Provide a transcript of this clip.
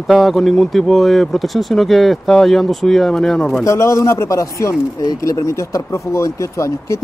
Estaba con ningún tipo de protección, sino que estaba llevando su vida de manera normal. Usted hablaba de una preparación que le permitió estar prófugo 28 años. ¿Qué